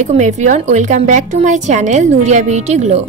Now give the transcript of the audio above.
Welcome everyone, welcome back to my channel Nuria Beauty Glow.